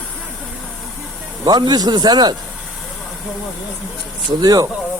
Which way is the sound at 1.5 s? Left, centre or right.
Right.